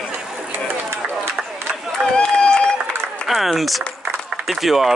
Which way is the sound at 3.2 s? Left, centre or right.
Centre.